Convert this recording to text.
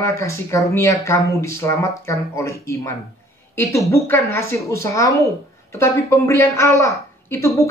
Kasih karunia kamu diselamatkan oleh iman. Itu bukan hasil usahamu, tetapi pemberian Allah. Itu bukan.